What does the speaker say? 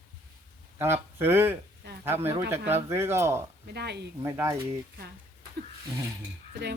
กลับซื้อ จ้ะ ถ้าไม่รู้จะกลับซื้อก็ ไม่ได้อีก ไม่ได้อีก ค่ะ แสดง